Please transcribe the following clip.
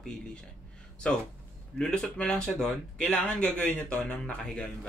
Pili siya. So, lulusot mo lang siya doon. Kailangan gagawin nyo to nang nakahiga yung